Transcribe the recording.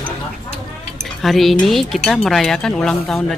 Hari ini kita merayakan ulang tahun dari